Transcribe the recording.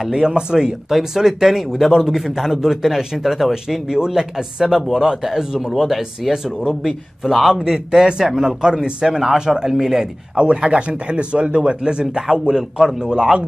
المحلية المصرية. طيب السؤال الثاني، وده برضو جه في امتحان الدور الثاني 2023، بيقول لك السبب وراء تأزم الوضع السياسي الأوروبي في العقد التاسع من القرن الثامن عشر الميلادي. أول حاجة عشان تحل السؤال دوت لازم تحول القرن والعقد.